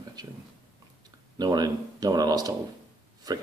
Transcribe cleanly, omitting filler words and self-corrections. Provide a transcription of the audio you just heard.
No one I lost all freaking.